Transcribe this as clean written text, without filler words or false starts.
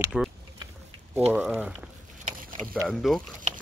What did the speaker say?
Or a bandog.